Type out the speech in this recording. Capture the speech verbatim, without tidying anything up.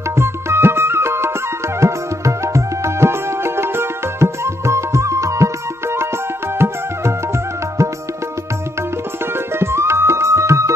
(no speech)